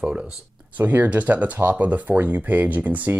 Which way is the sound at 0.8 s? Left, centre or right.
Right.